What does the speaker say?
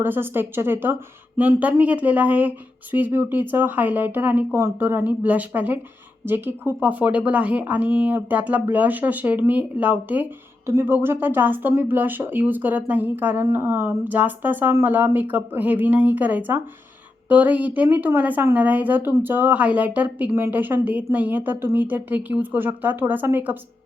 थोडंसं टेक्स्चर येतं. नंतर मी घेतलेलं आहे स्विस ब्युटीचं हायलायटर आणि कॉन्टोर आणि ब्लश पॅलेट, जे की खूप अफोर्डेबल आहे आणि त्यातला ब्लश शेड मी लावते. तुम्ही बघू शकता, जास्त मी ब्लश यूज करत नाही, कारण जास्त असा मला मेकअप हेवी नाही करायचा. तर इथे मी तुम्हाला सांगणार आहे, जर तुमचं हायलायटर पिगमेंटेशन देत नाही आहे, तर तुम्ही इथे ट्रिक यूज करू शकता. थोडासा मेकअप.